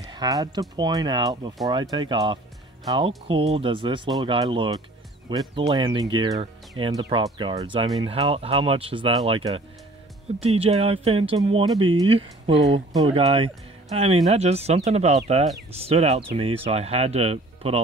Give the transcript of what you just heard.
Had to point out before I take off, how cool does this little guy look with the landing gear and the prop guards? I mean, how much is that like a DJI Phantom wannabe little guy? I mean, that just something about that stood out to me, so I had to put all